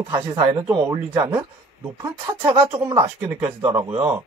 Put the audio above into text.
다시사에는 좀 어울리지 않는 높은 차체가 조금은 아쉽게 느껴지더라고요.